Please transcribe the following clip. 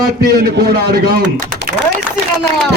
Party అని కూడా అడగం.